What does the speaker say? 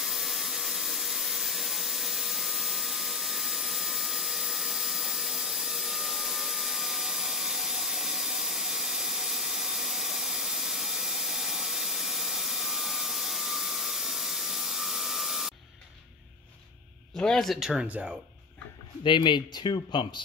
So as it turns out, they made two pumps.